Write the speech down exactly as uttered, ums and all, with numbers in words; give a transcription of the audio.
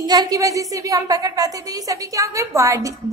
Finger की वजह से भी हम पकड़ पाते हैं। तो ये सभी क्या हो गए, बॉडी।